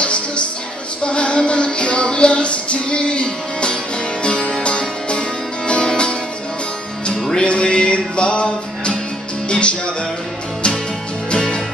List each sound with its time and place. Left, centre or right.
1.0 s music: left
7.4 s music: left
11.3 s music: centre